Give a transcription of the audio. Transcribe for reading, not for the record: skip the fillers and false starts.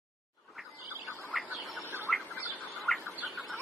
(no speech)